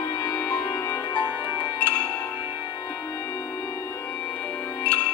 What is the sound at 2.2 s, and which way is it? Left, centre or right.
Music, left.